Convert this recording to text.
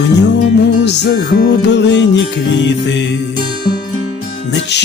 В ньому загублені квіти. Не.